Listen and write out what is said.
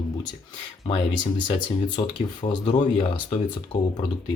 Ноутбуці. Має 87% здоров'я, 100% продуктивність.